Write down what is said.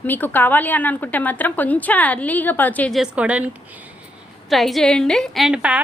మీకు కావాలి అని అనుకుంటే మాత్రం కొంచెం ఎర్లీగా పర్చేజ్ చేసుకోవడానికి ట్రై చేయండి. అండ్.